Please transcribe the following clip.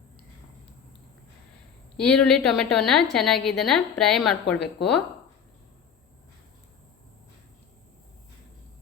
ಈರುಳ್ಳಿ ಟೊಮೆಟೊನ ಚೆನ್ನಾಗಿ ಇದನ್ನು ಫ್ರೈ ಮಾಡ್ಕೊಳ್ಬೇಕು.